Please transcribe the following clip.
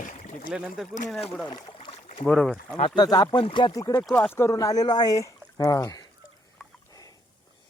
शिकल्यानंतर कुणी नाही बुडावलं. बरोबर. आताच आपण त्या तिकडे क्रॉस करून आलेलो आहे. हा.